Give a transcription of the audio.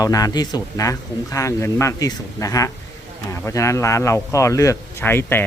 นานที่สุดนะ คุ้มค่าเงินมากที่สุดนะฮะ เพราะฉะนั้นร้านเราก็เลือกใช้แต่